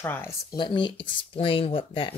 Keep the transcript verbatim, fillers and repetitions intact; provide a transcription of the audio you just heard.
Prize. Let me explain what that